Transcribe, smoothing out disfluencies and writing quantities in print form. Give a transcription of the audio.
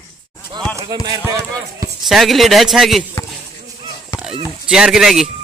6 की लीड है, 6 की, 4 की रहेगी।